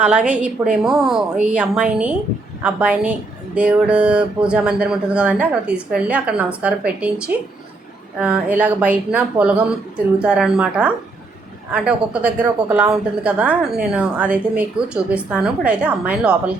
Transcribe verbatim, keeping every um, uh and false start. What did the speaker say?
అలాగే ఇప్పుడేమో ఈ అమ్మాయిని అబ్బాయిని దేవుడు పూజా మందిరం ఉంటుంది కదండి, అక్కడ తీసుకెళ్ళి అక్కడ నమస్కారం పెట్టించి ఇలాగ బయటన పులగం తిరుగుతారనమాట. అంటే ఒక్కొక్క దగ్గర ఒక్కొక్కలా ఉంటుంది కదా, నేను అదైతే మీకు చూపిస్తాను. ఇప్పుడైతే అమ్మాయిని లోపలికి.